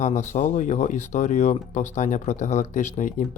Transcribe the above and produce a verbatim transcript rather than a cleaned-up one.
Гана Соло, його історію повстання проти Галактичної імперії.